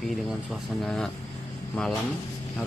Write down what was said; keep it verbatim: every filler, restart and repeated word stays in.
Dengan suasana malam.